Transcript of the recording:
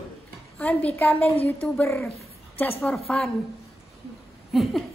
I'm becoming YouTuber just for fun.